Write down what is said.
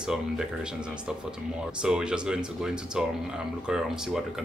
Some decorations and stuff for tomorrow. So we're just going to go into town and look around, see what we can